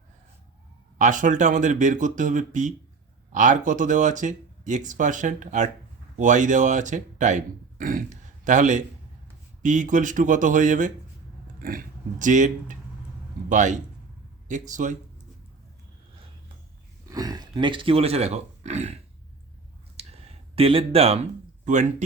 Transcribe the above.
আসলটা আমাদের বের করতে হবে পি। আর কত দেওয়া আছে? এক্স পার্সেন্ট, আর ওয়াই দেওয়া আছে টাইম। তাহলে P equals to কত হয়ে যাবে? Z by X Y. Next কী বলেছে দেখো, তেলের দাম 20।